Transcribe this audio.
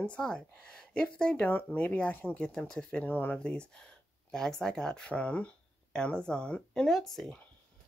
Inside. If they don't, maybe I can get them to fit in one of these bags I got from Amazon and Etsy.